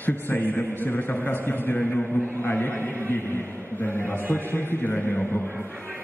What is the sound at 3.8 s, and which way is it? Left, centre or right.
A man's voice, left.